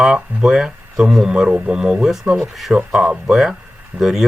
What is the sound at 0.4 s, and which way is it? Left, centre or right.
Speech, centre.